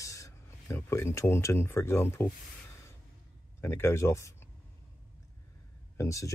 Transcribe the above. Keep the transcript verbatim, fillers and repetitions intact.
You know, put in Taunton, for example, and it goes off and suggests.